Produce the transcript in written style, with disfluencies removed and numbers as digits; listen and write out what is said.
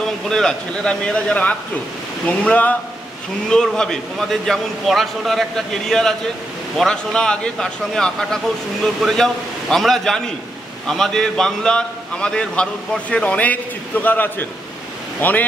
এবং বোনেরা, ছেলেরা মেয়েরা যারা আঁকছো, তোমরা সুন্দরভাবে তোমাদের যেমন পড়াশোনার একটা কেরিয়ার আছে, পড়াশোনা আগে, তার সঙ্গে আঁকাটাকেও সুন্দর করে যাও। আমরা জানি আমাদের বাংলার, আমাদের ভারতবর্ষের অনেক চিত্রকার আছেন, অনেক।